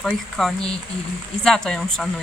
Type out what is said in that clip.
Swoich koni i za to ją szanuję.